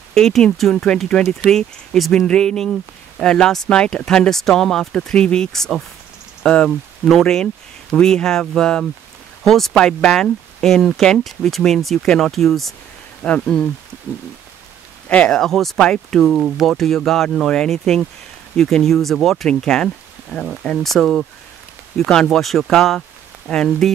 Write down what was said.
18th June 2023. It's been raining last night, a thunderstorm after 3 weeks of no rain. We have hosepipe ban in Kent, which means you cannot use a hosepipe to water your garden or anything. You can use a watering can, and so you can't wash your car. And